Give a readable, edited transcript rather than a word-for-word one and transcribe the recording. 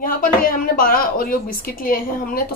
यहाँ पर लिए हमने 12 ओरियो बिस्किट लिए हैं हमने। तो।